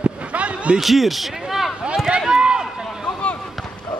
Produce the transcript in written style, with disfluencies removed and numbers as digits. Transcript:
Bekir.